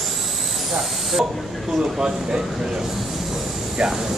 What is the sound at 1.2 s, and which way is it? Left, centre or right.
Speech, centre.